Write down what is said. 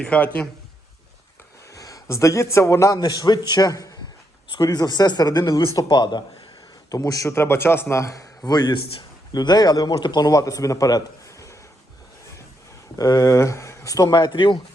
Хаті. Здається, вона не швидше, скоріше за все, середини листопада. Тому що треба час на виїзд людей, але ви можете планувати собі наперед. 100 метрів.